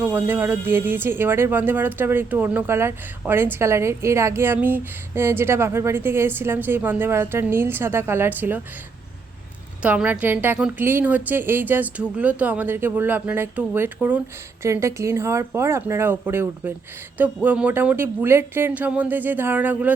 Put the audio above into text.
বন্দে ভারত দিয়ে দিয়েছে। এবারের বন্দে ভারতটা আবার একটু অন্য কালার, অরেঞ্জ কালারের। এর আগে আমি যেটা বাপের বাড়ি থেকে এসেছিলাম সেই বন্দে ভারতটা নীল সাদা কালার ছিল। তো আমরা ট্রেনটা এখন ক্লিন হচ্ছে, এই জাস্ট ঢুকলো। তো আমাদেরকে বললো আপনারা একটু ওয়েট করুন, ট্রেনটা ক্লিন হওয়ার পর আপনারা ওপরে উঠবেন। তো মোটামুটি বুলেট ট্রেন সম্বন্ধে যে ধারণাগুলো।